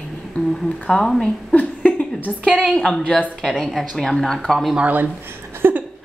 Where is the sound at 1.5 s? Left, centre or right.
Left.